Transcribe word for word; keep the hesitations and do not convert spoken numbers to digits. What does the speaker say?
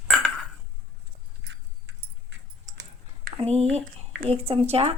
आणि एक चमचा.